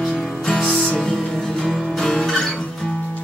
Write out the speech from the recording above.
You said it would.